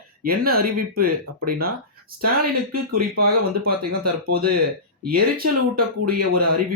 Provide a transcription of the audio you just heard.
என்ன அறிவிப்பு அப்படின்னா, ஸ்டாலினுக்கு குறிப்பாக வந்து பாத்தீங்கன்னா தற்போது எரிச்சல் ஊட்டக்கூடிய ஒரு அறிவிப்பு.